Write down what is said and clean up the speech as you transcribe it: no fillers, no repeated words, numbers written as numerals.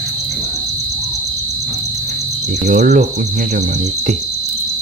Chỉ có lột cũng nhớ cho mà đi tì.